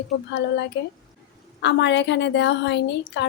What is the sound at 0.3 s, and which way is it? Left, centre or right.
A woman's voice, left.